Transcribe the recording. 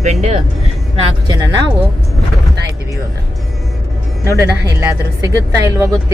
Husband 4 ಜನ ನಾವು ಹೋಗ್ತಾ ಇದ್ದೀವಿ ಇವಾಗ. ನೋಡೋಣ ಎಲ್ಲಾದರೂ ಸಿಗುತ್ತಾ ಇಲ್ವಾ ಗೊತ್ತಿಲ್ಲ.